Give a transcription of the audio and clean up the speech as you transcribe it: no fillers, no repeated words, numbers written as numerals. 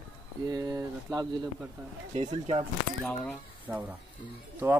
ये रतलाम जिले में पड़ता है। तहसील क्या आपका? जावरा। जावरा। तो आप।